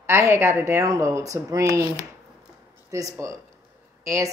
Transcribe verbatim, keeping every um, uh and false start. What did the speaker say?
I had got a download to bring this book, As